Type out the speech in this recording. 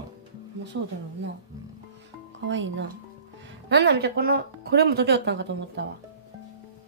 もうそうだろうな。かわいいな。なんだ見て、これも取りよったんかと思ったわ。